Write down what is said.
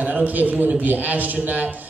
I don't care if you want to be an astronaut.